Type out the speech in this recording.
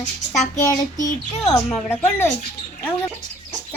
ചക്ക എടുത്തിട്ട് അമ്മ അവിടെ കൊണ്ടുപോയി. നമുക്ക്.